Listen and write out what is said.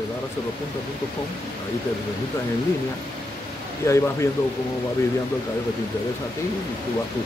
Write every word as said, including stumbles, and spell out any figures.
Lara Cerro Punta punto com, ahí te registras en línea y ahí vas viendo cómo va viviendo el caballo que te interesa a ti y tú vas.